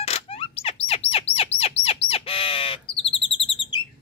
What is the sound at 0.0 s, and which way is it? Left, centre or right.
Bird, left.